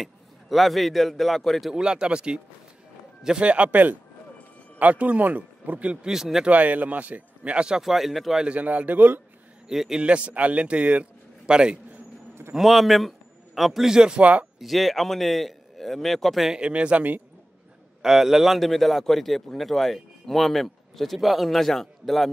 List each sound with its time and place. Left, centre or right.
0.0 s a man's voice: centre
1.7 s speech: centre
6.0 s speech: centre
6.4 s speech: right
7.8 s a man's voice: centre
8.5 s speech: right
9.7 s speech: centre
10.0 s a man's voice: right
12.5 s a man's voice: centre
14.4 s a man's voice: centre
16.5 s speech: right
18.0 s a man's voice: centre